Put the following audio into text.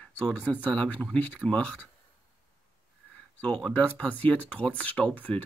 So, das Netzteil habe ich noch nicht gemacht. So, und das passiert trotz Staubfilter.